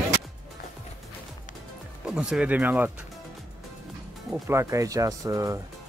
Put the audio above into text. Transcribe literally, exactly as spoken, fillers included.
După cum se vede, mi-am luat o placă aici să